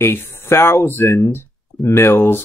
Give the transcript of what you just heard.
1,000 mils.